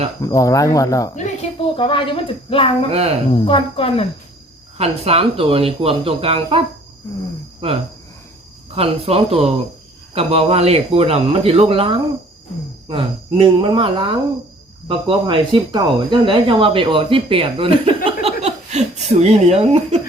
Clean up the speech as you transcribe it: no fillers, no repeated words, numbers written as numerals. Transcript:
มันออกหลายงวดแล้ว อยู่ในคลิปปูก็ว่าอยู่มันจะลางเนาะ เออ ก่อนนั่น คันสามตัวนี่ความตัวกลางปั๊บ เออคันสองตัวก็บอกว่าเลขปูดำมันสิลงล้าง เออหนึ่งมันมาล้าง ประกอบให้19จังไดจังว่าไปออกที่8ตัวนั้น สุยเหนียง